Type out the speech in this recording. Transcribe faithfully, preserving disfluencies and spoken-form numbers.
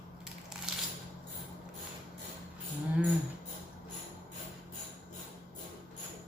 Mm.